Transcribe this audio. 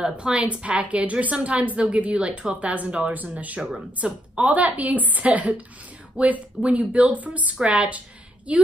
appliance package, or sometimes they'll give you like $12,000 in the showroom. So all that being said, when you build from scratch, you